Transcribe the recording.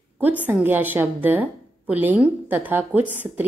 कुछ संज्ञा शब्द पुल्लिंग तथा कुछ स्त्री।